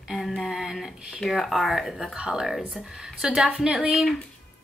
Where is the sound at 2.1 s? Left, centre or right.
Centre.